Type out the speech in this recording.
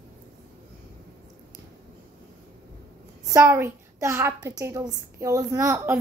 Sorry, the hot potato scale is not